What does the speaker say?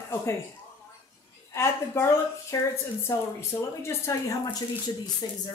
Okay. Add the garlic, carrots, and celery. So let me just tell you how much of each of these things there